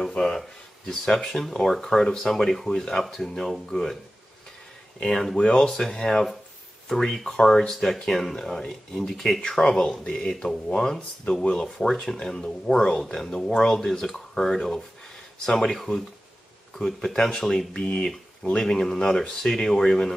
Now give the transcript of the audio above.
Of deception or a card of somebody who is up to no good. And we also have three cards that can indicate trouble: the Eight of Wands, the Wheel of Fortune, and the World. And the World is a card of somebody who could potentially be living in another city or even